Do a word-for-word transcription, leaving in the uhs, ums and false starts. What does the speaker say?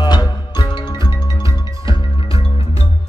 (no speech)